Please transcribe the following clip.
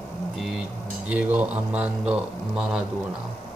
Di Diego Armando Maradona.